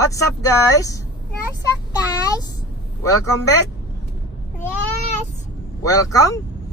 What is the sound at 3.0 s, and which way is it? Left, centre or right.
Speech, centre.